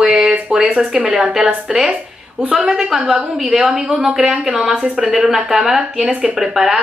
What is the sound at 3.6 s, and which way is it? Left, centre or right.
Speech, centre.